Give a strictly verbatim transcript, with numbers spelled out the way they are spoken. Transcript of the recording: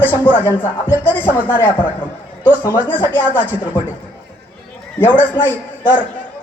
शंभूराजांचा आपल्याला कधी समजणार आहे हा पराक्रम? तो समजण्यासाठी आज हा चित्रपट आहे. एवढंच नाही तर.